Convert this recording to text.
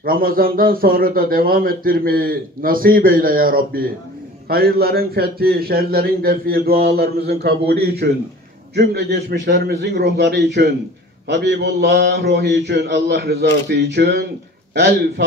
Ramazan'dan sonra da devam ettirmeyi nasip eyle ya Rabbi. Hayırların fethi, şerlerin defi, dualarımızın kabulü için, cümle geçmişlerimizin ruhları için, Habibullah ruhu için, Allah rızası için, El.